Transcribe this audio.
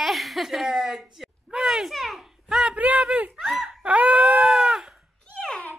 C'è. Vai. Apri, apri. Ah! Chi è?